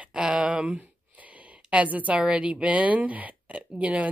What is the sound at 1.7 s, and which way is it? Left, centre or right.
Speech, right.